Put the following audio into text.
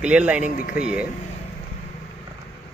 Clear lining दिख रही है।